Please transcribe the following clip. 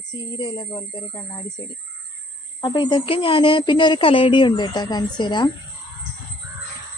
ചീരയില പോലത്തെ ഒരു കണ്ണാടി ചെടി. അപ്പോൾ ഇതൊക്കെ ഞാൻ പിന്നെ ഒരു കലേഡിയുണ്ട് കേട്ടോ, കാണിച്ചു തരാം.